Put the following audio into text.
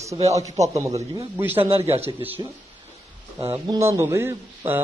Veya akü patlamaları gibi bu işlemler gerçekleşiyor. Bundan dolayı